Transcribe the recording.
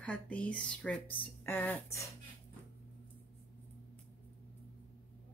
Cut these strips at